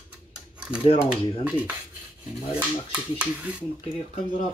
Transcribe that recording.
Déranger، فهمتي؟ اما لما خشيتي شي يديك ونقيتي القلب راه.